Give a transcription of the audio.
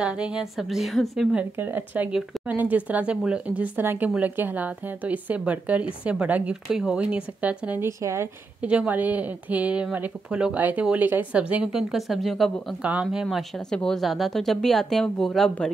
जा रहे हैं सब्जियों से भरकर अच्छा गिफ्ट। मैंने जिस तरह के मुल्क के हालात हैं तो इससे बढ़कर, इससे बड़ा गिफ्ट कोई हो ही नहीं सकता। चलें जी खैर, ये जो हमारे थे, हमारे फुफ्फो लोग आए थे, वो लेकर आए सब्जियाँ, क्योंकि उनका सब्जियों का काम है माशाल्लाह से बहुत ज़्यादा। तो जब भी आते हैं वो बोरा भर।